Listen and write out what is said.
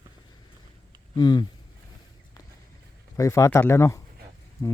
ไฟฟ้าตัดแล้วเนาะ